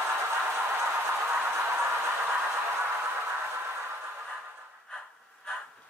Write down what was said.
(no speech)